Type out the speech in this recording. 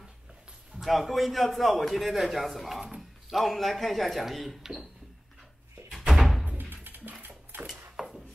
啊，各位一定要知道我今天在讲什么啊。然后我们来看一下讲义。